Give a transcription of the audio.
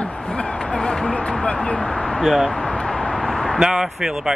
We're not talking about the end. Yeah. Now I feel about